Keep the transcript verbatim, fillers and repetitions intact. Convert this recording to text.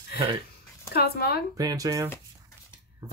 Alright. Cosmog. Pancham.